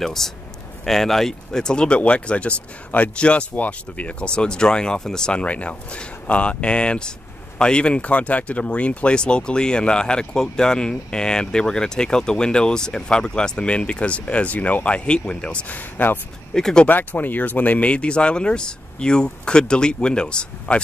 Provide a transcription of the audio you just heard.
Windows. And it's a little bit wet because I just washed the vehicle, so it's drying off in the sun right now. And I even contacted a marine place locally and had a quote done, and they were going to take out the windows and fiberglass them in because, as you know, I hate windows. Now, if it could go back 20 years when they made these Islanders, you could delete windows. I've